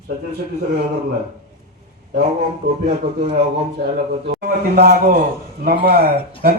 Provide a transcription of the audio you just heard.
Sachin Shetty sir ಹೇಳಿದ್ರಲ್ಲ, ಯಾವಾಗ ಒಮ್ಮೆ ಟೋಪಿ ಹಾಕೋತೇವೆ, ಯಾವಾಗ ಒಮ್ಮೆ ಶಾಲ್ ಹಾಕೋತೇವೆ. ವತಿಯಿಂದ ಹಾಗೂ ನಮ್ಮ.